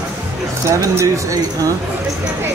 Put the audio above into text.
7 deuce 8, huh?